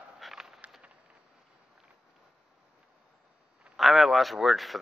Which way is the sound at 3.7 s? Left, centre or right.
Centre.